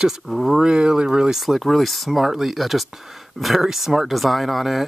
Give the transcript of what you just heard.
Just really, really slick, really smartly, just very smart design on it.